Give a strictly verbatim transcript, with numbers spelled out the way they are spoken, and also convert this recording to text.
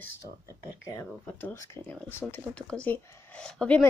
Questo è perché avevo fatto lo screen e me lo sono tenuto così. Ovviamente.